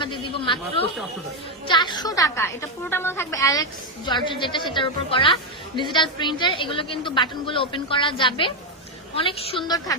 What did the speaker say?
দিয়ে দিব মাত্র 400 টাকা। এটা পুরোটা মধ্যে থাকবে অ্যালেক্স জর্জেট যেটা, সেটার উপর করা ডিজিটাল প্রিন্টের। এগুলো কিন্তু বাটনগুলো ওপেন করা যাবে, অনেক সুন্দর থাকবে।